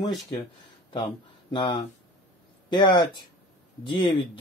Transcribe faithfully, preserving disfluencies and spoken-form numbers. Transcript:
Перемычки там на пять, девять.